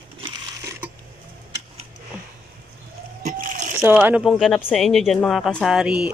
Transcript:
So, ano pong ganap sa inyo dyan mga kasari?